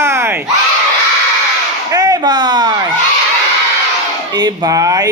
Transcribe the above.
એ ભાઈ, એ ભાઈ.